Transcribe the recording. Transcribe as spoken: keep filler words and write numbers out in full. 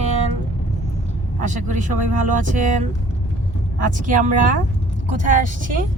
আশা করি সবাই ভালো আছেন। আজকে আমরা কোথায় আসছি?